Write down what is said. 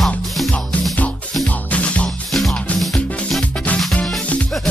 (no speech)